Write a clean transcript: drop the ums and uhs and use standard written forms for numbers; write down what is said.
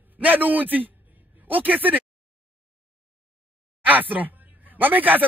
Na ɛno ho nti wokese de ass no. Ma menka asɛm.